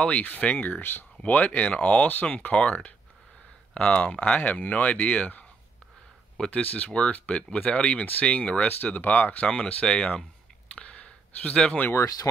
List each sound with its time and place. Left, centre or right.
0.2 s speech: left
1.2 s speech: left
6.6 s speech: left
10.7 s a sound: left